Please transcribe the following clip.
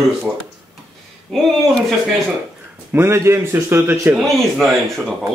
Выросло. Ну, мы можем сейчас, конечно... Мы надеемся, что это чеддер. Мы не знаем, что там получится.